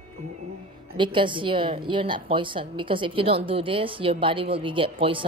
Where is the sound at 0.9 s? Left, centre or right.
Centre.